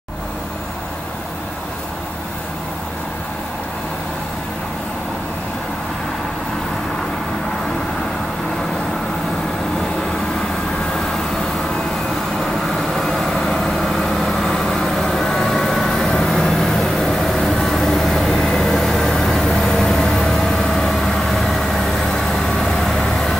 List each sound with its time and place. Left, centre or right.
12.4 s vehicle: centre